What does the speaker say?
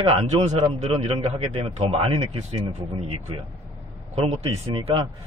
안 좋은 사람들은 이런 거 하게 되면 더 많이 느낄 수 있는 부분이 있고요. 그런 것도 있으니까.